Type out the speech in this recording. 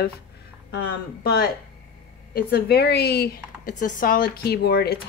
But it's a solid keyboard. It's